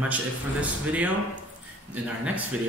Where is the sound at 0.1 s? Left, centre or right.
Centre.